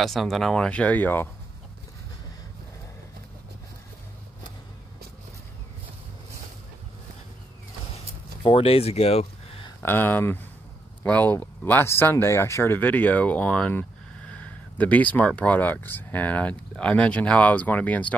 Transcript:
Got something I want to show y'all. 4 days ago, well, last Sunday I shared a video on the BeeSmart products, and I mentioned how I was going to be